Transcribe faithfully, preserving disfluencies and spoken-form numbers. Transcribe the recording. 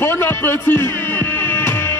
Bon appétit.